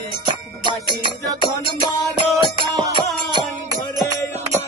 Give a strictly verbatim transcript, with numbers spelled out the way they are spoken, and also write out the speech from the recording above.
বাঁশি যখন মারো টান ঘরে আমার।